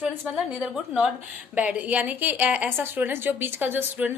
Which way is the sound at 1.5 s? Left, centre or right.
Right.